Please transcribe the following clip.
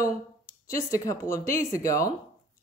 Just a couple of days ago,